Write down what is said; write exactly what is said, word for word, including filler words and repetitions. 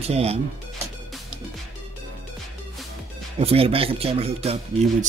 Cam. If we had a backup camera hooked up, you would